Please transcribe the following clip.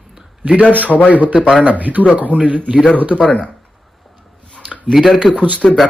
Leader সবাই হতে পারে না, ভীতুরা কখনো লিডার হতে পারে না। লিডারকে খুঁজতে।